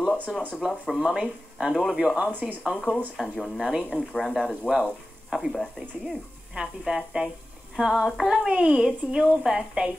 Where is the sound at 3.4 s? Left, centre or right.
Centre.